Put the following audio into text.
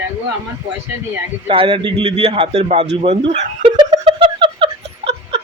গো, আমার পয়সা নেই আগে। টায়রা টিকলি দিয়ে হাতের বাজু বান্ধ।